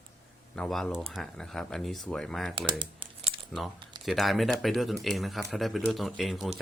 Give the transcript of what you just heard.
นวโลหะนะครับ อันนี้สวยมากเลย เนาะเสียดายไม่ได้ไปด้วยตนเองนะครับ ถ้าได้ไปด้วยตนเองคงจะ